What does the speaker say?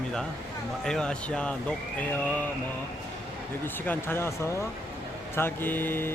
뭐 에어아시아, 녹에어, 뭐 여기 시간 찾아서 자기.